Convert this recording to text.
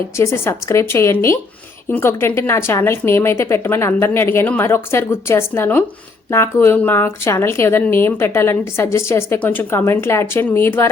Like చేసి subscribe చేయండి. ఇంకొకటి అంటే నా ఛానల్కి నేమ్ అయితే పెట్టమని అందరినీ అడిగాను, మరొకసారి గుర్తు చేస్తున్నాను. నాకు మా ఛానల్కి ఏదైనా నేమ్ పెట్టాలంటే సజెస్ట్ చేస్తే కొంచెం కమెంట్లు యాడ్ చేయండి. మీ ద్వారా.